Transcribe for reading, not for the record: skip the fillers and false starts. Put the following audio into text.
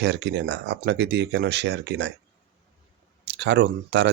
Share কিনে না, আপনাকে দিয়ে কেন শেয়ার কিনায়? কারণ তারা।